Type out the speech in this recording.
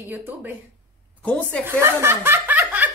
Youtuber? Com certeza não.